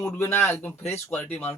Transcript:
উঠবে না, একদম ফ্রেশ কোয়ালিটির মাল।